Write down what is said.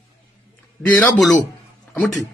Dera bolo amuti.